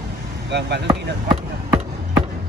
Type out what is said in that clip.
Vâng, bạn cứ nghĩ là.